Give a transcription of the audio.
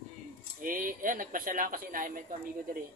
Eh, ayan, nagpasya lang kasi na-met ko amigo dire.